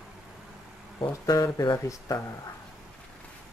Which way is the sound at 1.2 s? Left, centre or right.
Left.